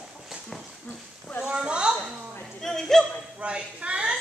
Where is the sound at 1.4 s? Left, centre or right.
Centre.